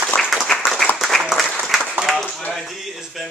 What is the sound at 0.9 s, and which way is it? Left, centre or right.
Applause, centre.